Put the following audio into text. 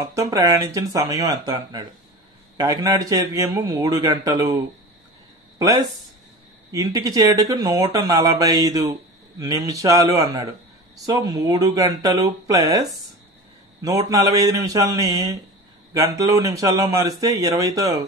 మొత్తం ప్రయాణించిన సమయం ఎంత అంటున్నాడు. కాకినాడ చేరుకేమో 3 గంటలు ప్లస్ ఇంటికి చేరుటకు 145 నిమిషాలు అన్నాడు. సో 3 గంటలు ప్లస్ 145 నిమిషాలని గంటలు నిమిషాల్లో మారిస్తే 20తో.